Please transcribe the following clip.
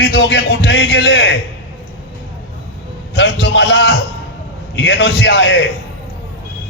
दोघे कुठेही गेले तर तुम्हाला NOC आहे.